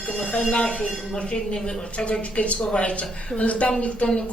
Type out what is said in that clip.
Хай наші машини, сорочки сховаються, але там ніхто не.